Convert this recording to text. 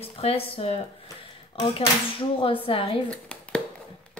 Express, en 15 jours, ça arrive.